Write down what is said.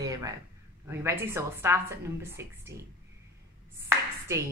Are you ready? So we'll start at number 16. 16.